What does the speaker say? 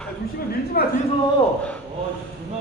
조심해, 밀지 마 뒤에서.